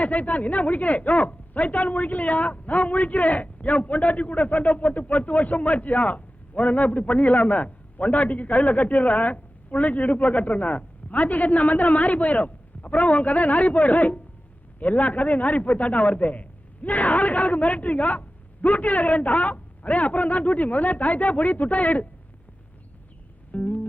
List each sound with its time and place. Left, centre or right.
0.0 s a woman's voice: left
23.5 s music: left